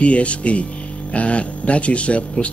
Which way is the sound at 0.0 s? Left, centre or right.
Left.